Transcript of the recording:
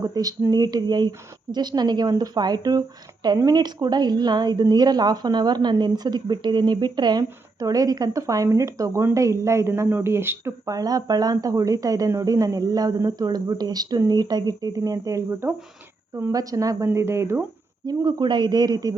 ಇಷ್ಟು ನೀಟ್ ಇದೆಯಾ? ಜಸ್ಟ್ ನನಗೆ ಒಂದು 5 to 10 minutes ಕೂಡ ಇಲ್ಲ. ಇದು ನೀರಲ್ಲಿ half an hour ನಾನು ನೆನೆಸೋದಕ್ಕೆ ಬಿಟ್ಟಿದ್ದೀನಿ, ಬಿಟ್ಟರೆ ತೊಳೆಯೋದಕ್ಕಂತೂ 5 ಮಿನಿಟ್ ತೊಗೊಂಡೇ ಇಲ್ಲ. ಇದನ್ನು ನೋಡಿ ಎಷ್ಟು ಪಳ ಪಳ ಅಂತ ಹೊಳಿತಾ ಇದೆ ನೋಡಿ. ನಾನು ಎಲ್ಲದನ್ನು ತೊಳೆದ್ಬಿಟ್ಟು ಎಷ್ಟು ನೀಟಾಗಿ ಇಟ್ಟಿದ್ದೀನಿ ಅಂತ ಹೇಳ್ಬಿಟ್ಟು ತುಂಬ ಚೆನ್ನಾಗಿ ಬಂದಿದೆ ಇದು. ನಿಮಗೂ ಕೂಡ ಇದೇ ರೀತಿ.